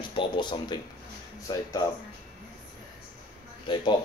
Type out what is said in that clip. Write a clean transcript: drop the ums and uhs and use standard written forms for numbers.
Bob or something. Say, Bob.